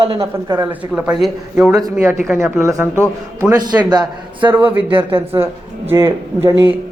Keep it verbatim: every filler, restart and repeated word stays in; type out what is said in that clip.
पालन आपण करायला शिकलं पाहिजे, एवढंच मी या ठिकाणी आपल्याला सांगतो. पुनश्च एकदा सर्व विद्यार्थ्यांचं जे ज्यांनी.